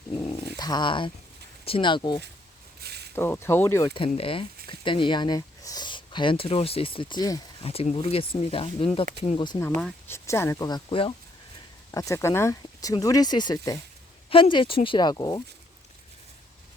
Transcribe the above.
다 지나고 또 겨울이 올 텐데 그때는 이 안에 과연 들어올 수 있을지 아직 모르겠습니다. 눈 덮인 곳은 아마 쉽지 않을 것 같고요. 어쨌거나 지금 누릴 수 있을 때 현재에 충실하고.